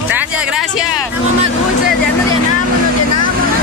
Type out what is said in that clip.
Gracias, gracias. Estamos más dulces, ya nos llenamos, nos llenamos.